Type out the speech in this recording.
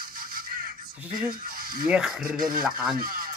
يخرب العن.